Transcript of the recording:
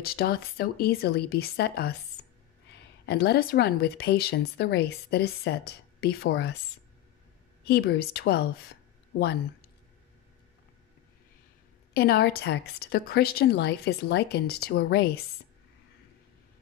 Which doth so easily beset us, and let us run with patience the race that is set before us. Hebrews 12:1. In our text, the Christian life is likened to a race.